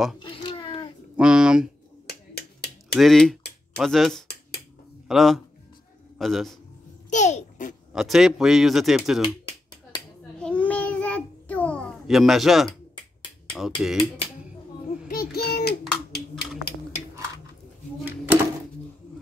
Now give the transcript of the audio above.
Zadie, what's this? Hello? What's this? Tape. A tape? What you use a tape to do? I measure door. You measure? Okay. Picking.